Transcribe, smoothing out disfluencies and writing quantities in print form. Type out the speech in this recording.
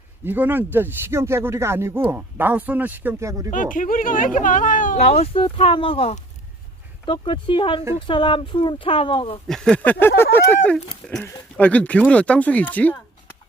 이거는 이제 식용개구리가 아니고 라오스는 식용개구리고. 개구리가 왜 이렇게 많아요? 라오스 다 먹어. 똑같이 한국 사람 풀 다 먹어. 아니, 그 개구리가 땅속에 있지?